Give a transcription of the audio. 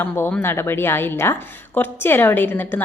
സംഭവം നടപടിയായില്ല. കുറച്ച് നേരം അവിടെ ഇരുന്നിട്ട്.